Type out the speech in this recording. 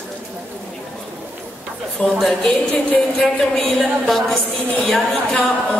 Von der GTT Tägerwilen Battistini Janika.